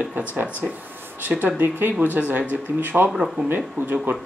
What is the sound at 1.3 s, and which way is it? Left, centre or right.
Speech, right.